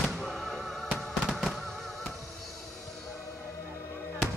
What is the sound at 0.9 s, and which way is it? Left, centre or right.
Music, centre.